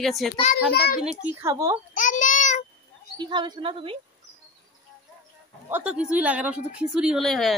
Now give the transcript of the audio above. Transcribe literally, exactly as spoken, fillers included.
ঠিক আছে, তো ঠান্ডার দিনে কি খাবো? কি খাবে শোনা তুমি? অত কিছুই লাগে না, শুধু খিচুড়ি হলেই হয়ে।